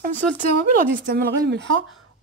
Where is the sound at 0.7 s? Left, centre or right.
Right.